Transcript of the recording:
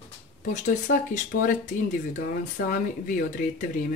Pošto je svaki šporet individualan, sami vi odredite vrijeme.